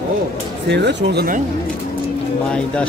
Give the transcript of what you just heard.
13 14 не? Майда.